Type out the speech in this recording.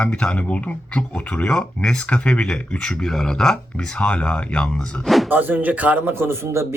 Ben bir tane buldum. Cuk oturuyor. Nescafe bile üçü bir arada. Biz hala yalnızız. Az önce karma konusunda bir